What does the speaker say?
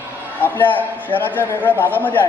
आपल्या शहराच्या वेगवेगळ्या भागामध्ये आहे.